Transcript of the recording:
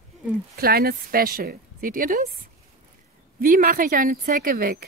Kleines Special. Seht ihr das? Wie mache ich eine Zecke weg?